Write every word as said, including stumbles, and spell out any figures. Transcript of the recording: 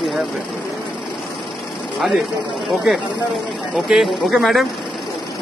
हाँ जी, okay. Okay. Okay madam.